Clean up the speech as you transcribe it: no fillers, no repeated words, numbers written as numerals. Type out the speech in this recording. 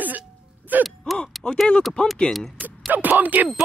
Oh, Dad, look, a pumpkin. The pumpkin.